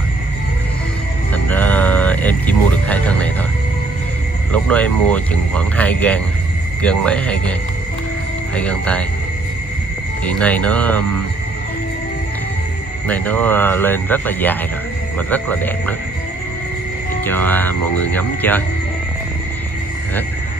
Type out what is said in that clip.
Thành ra em chỉ mua được hai thân này thôi. Lúc đó em mua chừng khoảng 2 gang, gang mấy 2 gang, 2 gang tay. Thì nay nó lên rất là dài rồi, mà rất là đẹp nữa, để cho mọi người ngắm chơi. Đó.